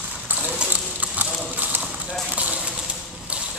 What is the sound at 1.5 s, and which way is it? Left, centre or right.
Clip-clop, right.